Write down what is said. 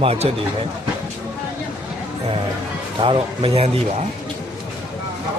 မကြက်တွေနဲ့အဲဒါတော့မရမ်းသီးပါ။